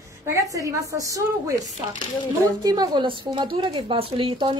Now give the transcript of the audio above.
Ragazzi, è rimasta solo questa, l'ultima con la sfumatura che va sui toni.